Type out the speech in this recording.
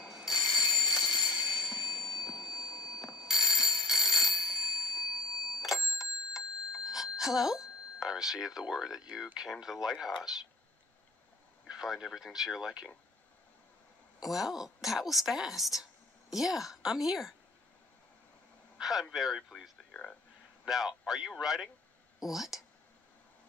Hello? I received the word that you came to the lighthouse. You find everything to your liking. Well, that was fast. Yeah, I'm here. I'm very pleased to hear it. Now, are you writing? What?